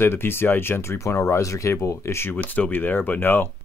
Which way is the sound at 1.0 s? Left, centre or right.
Left.